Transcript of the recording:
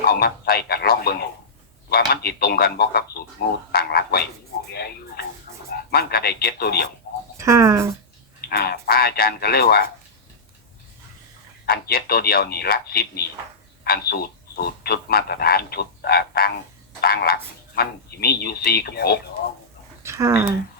เอามาใส่กันลองเบิ่งว่ามันสิตรงกันบ่กับสูตรหมู่ตั้งหลักไว้ มันก็ได้เจ็ดตัวเดียว ค่ะ พระอาจารย์ก็เลยว่า อันเจ็ดตัวเดียวนี่หลักสิบนี่ อันสูตรชุดมาตรฐานชุดตั้งหลัก มันสิมีอยู่4กับ6 ค่ะ